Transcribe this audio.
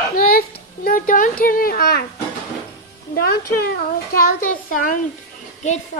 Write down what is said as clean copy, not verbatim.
No, don't turn it on. Don't turn it on until the sun gets.